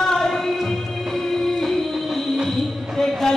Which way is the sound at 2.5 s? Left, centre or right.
Centre.